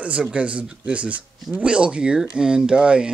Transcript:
What's up, guys? This is Will here, and I